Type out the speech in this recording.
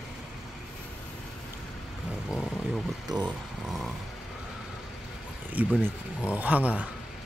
그리고 요것도 이번에 황화.